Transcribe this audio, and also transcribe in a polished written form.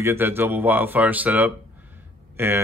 Get that double wildfire set up, and